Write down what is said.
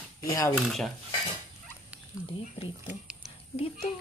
Ihawin mo siya. Hindi, prito. Dito.